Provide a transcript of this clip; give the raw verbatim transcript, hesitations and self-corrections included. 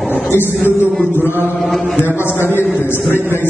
Instituto Cultural de Aguascalientes, treinta y